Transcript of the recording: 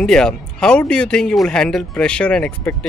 India, how do you think you will handle pressure and expectations?